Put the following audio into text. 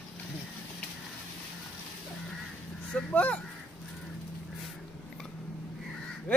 Sebab.